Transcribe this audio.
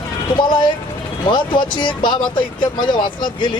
तुम्हाला एक महत्त्वाची एक बाब आता इतक्यात माझ्या वाचनात गेली.